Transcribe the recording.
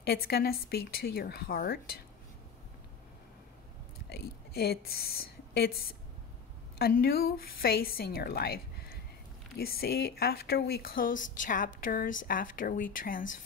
It's going to speak to your heart. It's a new face in your life. You see, after we close chapters, after we transform,